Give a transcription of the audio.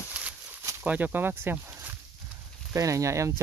Coi cho các bác xem. Cây này nhà em.